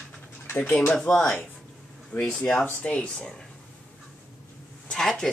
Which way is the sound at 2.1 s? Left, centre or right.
Left.